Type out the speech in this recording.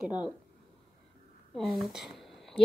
Get out. And.